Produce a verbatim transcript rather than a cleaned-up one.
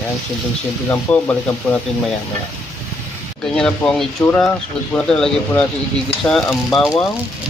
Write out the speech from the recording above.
Ayan, simple-simple lang po. Balikan po natin maya-maya. Ganyan na po ang itsura. Sunod po natin, lagay po natin igigisa ang bawang.